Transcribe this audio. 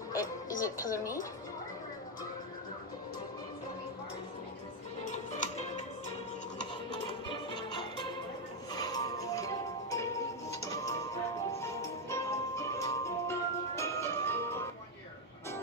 Is it because of me?